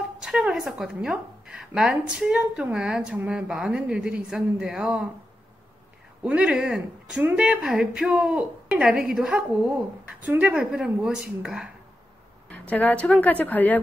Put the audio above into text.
촬영을 했었거든요. 만 7년 동안 정말 많은 일들이 있었는데요. 오늘은 중대 발표 날이기도 하고, 중대 발표란 무엇인가? 제가 최근까지 관리하고